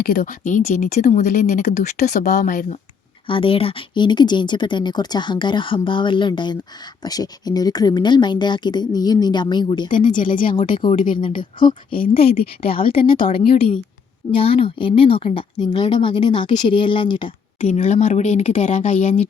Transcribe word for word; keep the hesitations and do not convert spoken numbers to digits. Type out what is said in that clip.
ആക്കിയതോ? നീ ജനിച്ചത് മുതലേ നിനക്ക് ദുഷ്ട സ്വഭാവമായിരുന്നു. അതേടാ, എനിക്ക് ജനിച്ചപ്പോൾ തന്നെ കുറച്ച് അഹങ്കാരം അഹംഭാവമെല്ലാം ഉണ്ടായിരുന്നു. പക്ഷേ എന്നെ ഒരു ക്രിമിനൽ മൈൻഡാക്കിയത് നീയും നിന്റെ അമ്മയും കൂടിയാണ്. തന്നെ ജലജ അങ്ങോട്ടേക്ക് ഓടി വരുന്നുണ്ട്. ഹോ, എന്താ ഇത്, രാവിലെ തന്നെ തുടങ്ങിയോടി നീ? ഞാനോ? എന്നെ നോക്കണ്ട, നിങ്ങളുടെ മകനെ നാക്ക് ശരിയല്ലാഞ്ഞിട്ടാ. ഇതിനുള്ള മറുപടി എനിക്ക് തരാൻ കഴിയാഞ്ഞിട്ട്.